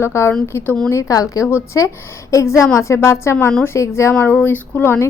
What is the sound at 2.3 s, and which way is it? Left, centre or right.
A woman's voice, left.